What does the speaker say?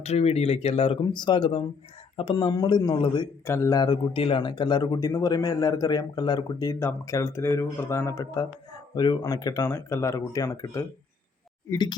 മറ്റൊരു വീഡിയോയിലേക്ക് എല്ലാവർക്കും സ്വാഗതം. അപ്പം നമ്മൾ ഇന്നുള്ളത് കല്ലാറുകുട്ടിയിലാണ്. കല്ലാർകുട്ടി എന്ന് പറയുമ്പോൾ എല്ലാവർക്കും അറിയാം, കല്ലാർകുട്ടി ഡാം കേരളത്തിലെ ഒരു പ്രധാനപ്പെട്ട ഒരു അണക്കെട്ടാണ് കല്ലാർകുട്ടി അണക്കെട്ട്. ഇടുക്കി.